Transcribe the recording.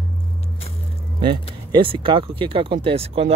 Né? Esse caco, o que que acontece? Quando